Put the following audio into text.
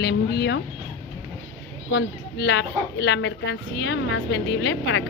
Envío con la mercancía más vendible para que